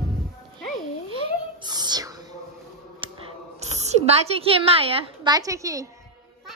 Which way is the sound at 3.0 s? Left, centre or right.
Centre.